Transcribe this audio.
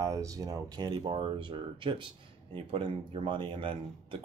Has, you know, candy bars or chips, and you put in your money, and then the